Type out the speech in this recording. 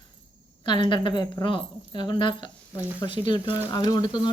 കലണ്ടറിന്റെ പേപ്പറോ ഒക്കെ ഉണ്ടാക്കാം. A4 sheet കിട്ടും, അവർ കൊണ്ടു തന്നു.